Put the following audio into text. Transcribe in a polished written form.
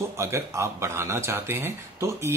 अगर आप बढ़ाना चाहते हैं तो।